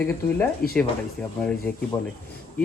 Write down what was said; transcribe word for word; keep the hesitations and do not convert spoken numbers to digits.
থেকে তুইলা ইসে পাঠাইছে, আপনার ওই যে কি বলে।